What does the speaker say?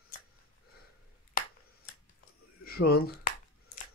Şu an.